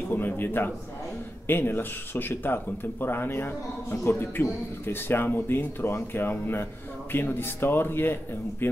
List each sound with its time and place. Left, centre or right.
0.1 s a man's voice: left